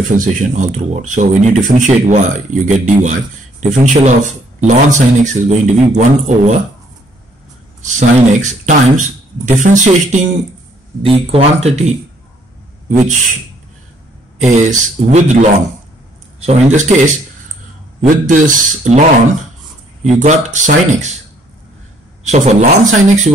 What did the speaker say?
Differentiation all throughout. So when you differentiate y, you get dy. Differential of ln sin x is going to be 1 over sin x times differentiating the quantity which is with ln. So in this case, with this ln, you got sin x. So for ln sin x, you